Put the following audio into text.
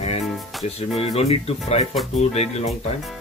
And just remember, you don't need to fry for too really long time.